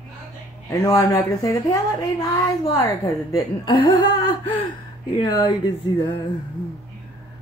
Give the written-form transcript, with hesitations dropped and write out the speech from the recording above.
I know I'm not going to say the palette made my eyes water because it didn't. You know, you can see that.